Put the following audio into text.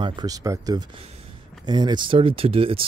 My perspective, and it started to